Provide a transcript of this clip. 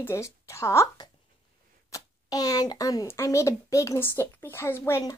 Talk, and I made a big mistake because when